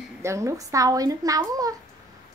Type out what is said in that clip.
Đựng nước sôi, nước nóng á.